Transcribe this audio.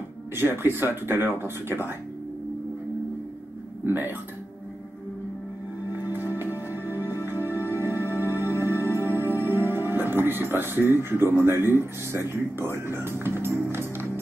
J'ai appris ça tout à l'heure dans ce cabaret. Merde. La police est passée, je dois m'en aller. Salut, Paul.